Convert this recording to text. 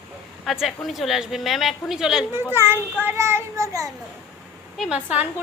আচ্ছা, এখনই চলে আসবে ম্যাম, এখনই চলে আসবে। স্নান করে আসবে কেন? এই মা, স্নান।